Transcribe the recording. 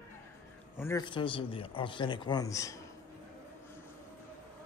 I wonder if those are the authentic ones.